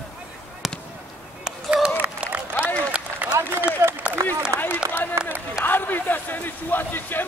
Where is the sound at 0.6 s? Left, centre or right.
Centre.